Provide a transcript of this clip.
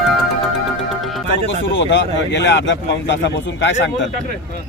रोको सुरू होता गेल्या अर्धा पाऊण तासापासून, काय सांगतात?